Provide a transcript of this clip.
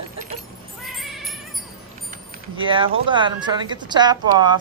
Yeah, hold on. I'm trying to get the top off.